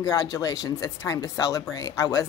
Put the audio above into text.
Congratulations, it's time to celebrate. I was